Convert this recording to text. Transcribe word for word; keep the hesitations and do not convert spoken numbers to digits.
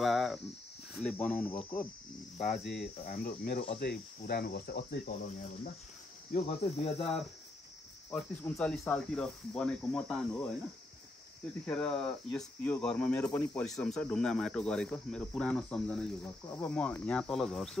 बाबाले बनाउनु भएको, बाजे हाम्रो मेरो अझै पुरानो घर चाहिँ अझै तल यहाँभन्दा। यो घर चाहिँ दुई हजार अडतिस उन्चालिस सालतिर बनेको मतान हो होइन। त्यतिखेर यस यो घरमा मेरो पनि परिश्रम छ, ढुङ्गा माटो गरेको, मेरो पुरानो सम्झना यो घरको। अब म यहाँ तल झर्छु।